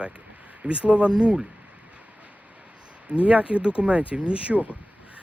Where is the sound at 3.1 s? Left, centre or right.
Right.